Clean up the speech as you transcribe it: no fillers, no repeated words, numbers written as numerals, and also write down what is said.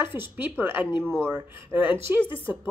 Selfish people anymore, and she is disappointed.